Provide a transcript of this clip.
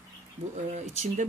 Bu içinde.